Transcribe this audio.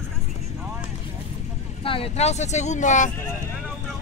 Dale, entramos en segunda.